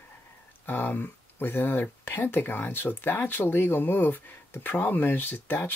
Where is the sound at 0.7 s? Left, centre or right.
Left.